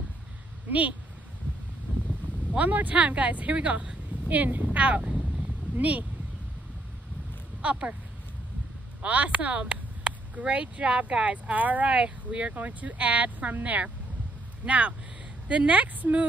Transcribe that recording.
Knee. One more time, guys. Here we go. In, out, knee, upper. Awesome. Great job, guys. All right, we are going to add from there. Now, the next move.